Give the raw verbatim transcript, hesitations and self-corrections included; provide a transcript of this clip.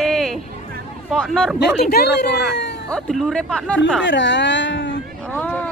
Pok Nur mbok libur apa ora? Oh, dulure Pok Nur to? Dulure ra. Oh.